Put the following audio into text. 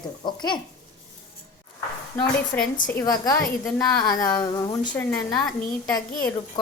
Okay, ನೋಡಿ friends, ಇವಾಗ ಇದನ್ನು ಹುಣಸೆಹಣ್ಣನ್ನು ನೀಟಾಗಿ.